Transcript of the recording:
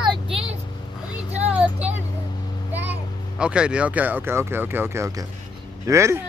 Okay, then. Okay. You ready?